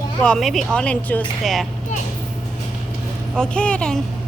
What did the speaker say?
Well, maybe orange juice there. Okay then.